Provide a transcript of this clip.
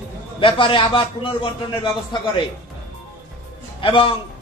ব্যাপারে আবার পুনর্বন্টনের ব্যবস্থা করে এবং।